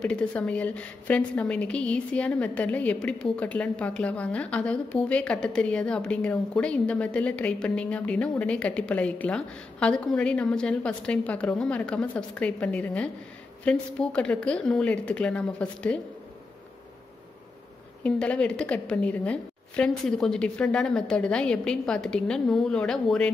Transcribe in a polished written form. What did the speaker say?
பிடித்த சமையல். ஃப்ரெண்ட்ஸ், நம்ம இன்றைக்கி ஈஸியான மெத்தடில் எப்படி பூ கட்டலான்னு பார்க்கலாம் வாங்க. அதாவது பூவே கட்ட தெரியாது அப்படிங்கிறவங்க கூட இந்த மெத்தடில் ட்ரை பண்ணிங்க அப்படின்னா உடனே கட்டி பழகிக்கலாம். அதுக்கு முன்னாடி நம்ம channel first time பார்க்குறவங்க மறக்காமல் சப்ஸ்கிரைப் பண்ணிடுங்க. ஃப்ரெண்ட்ஸ், பூ கட்டுறதுக்கு நூல் எடுத்துக்கலாம். நம்ம ஃபஸ்ட்டு இந்தளவு எடுத்து கட் பண்ணிடுங்க. ஃப்ரெண்ட்ஸ், இது கொஞ்சம் டிஃப்ரெண்ட்டான மெத்தடு தான். எப்படின்னு பார்த்துட்டிங்கன்னா நூலோட ஒரு